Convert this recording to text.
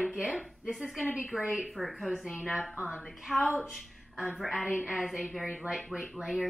Blanket. This is going to be great for cozying up on the couch, for adding as a very lightweight layer.